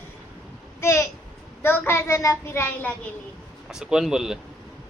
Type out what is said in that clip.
ते दोघा जण फिरायला गेले. असं कोण बोललं?